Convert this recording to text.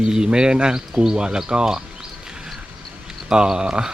ไม่ได้น่ากลัวแล้วก็